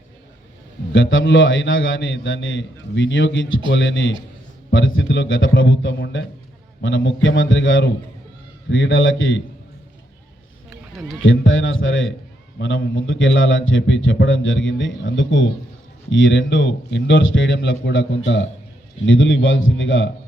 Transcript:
గతంలో అయినా కానీ దాన్ని వినియోగించుకోలేని పరిస్థితిలో గత ప్రభుత్వం ఉండే. మన ముఖ్యమంత్రి గారు క్రీడలకి ఎంతైనా సరే మనం ముందుకెళ్ళాలని చెప్పి చెప్పడం జరిగింది. అందుకు ఈ రెండు ఇండోర్ స్టేడియంలకు కూడా కొంత నిధులు ఇవ్వాల్సిందిగా.